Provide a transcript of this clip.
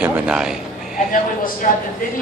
Him and I. And then we will start the video.